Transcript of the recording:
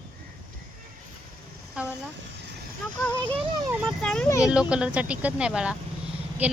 हा वाला. नको, हे घे ना मम्मा, चांगलं आहे. येलो कलरचा टिकत नाही बाळा. गेल्या.